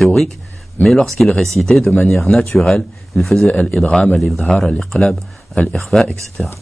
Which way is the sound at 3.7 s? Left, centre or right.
Left.